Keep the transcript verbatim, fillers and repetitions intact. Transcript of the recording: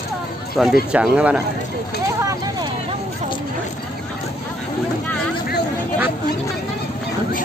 Toàn vịt trắng các bạn ạ.